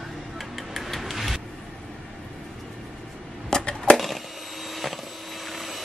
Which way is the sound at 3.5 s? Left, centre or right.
Centre.